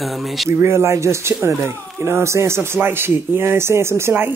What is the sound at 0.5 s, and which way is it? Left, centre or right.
Speech, right.